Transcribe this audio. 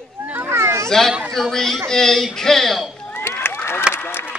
Zachary A. Kale.